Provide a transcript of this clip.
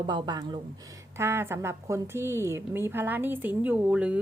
เบาบางลง ถ้าสำหรับคนที่มีภาระหนี้สินอยู่หรื